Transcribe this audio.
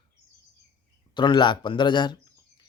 3,15,000.